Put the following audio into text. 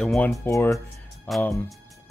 And one for